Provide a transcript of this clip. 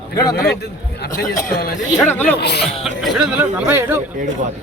700, అర్థం చేసుకోవాలని. 700, 747.